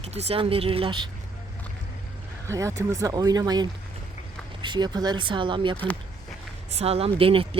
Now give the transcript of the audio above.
Düzen verirler. Hayatımızla oynamayın. Şu yapıları sağlam yapın. Sağlam denetle.